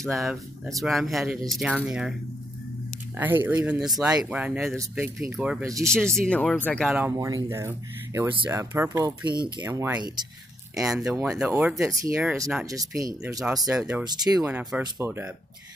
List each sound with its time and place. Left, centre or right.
0.0 s speech: centre
3.2 s speech: centre
5.9 s speech: centre
13.7 s speech: centre
14.0 s speech: centre
14.4 s speech: centre